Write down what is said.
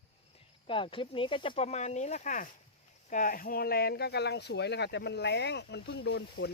ก็คลิปนี้ก็จะประมาณนี้แหละค่ะ ก็ฮอลแลนด์ก็กำลังสวยเลยค่ะ แต่มันแรงมันเพิ่งโดนฝน